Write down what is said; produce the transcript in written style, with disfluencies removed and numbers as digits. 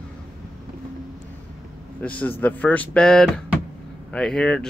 This is the first bed right here.